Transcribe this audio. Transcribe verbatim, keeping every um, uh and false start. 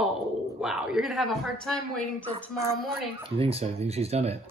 Oh, wow. You're gonna have a hard time waiting till tomorrow morning. You think so? You think she's done it?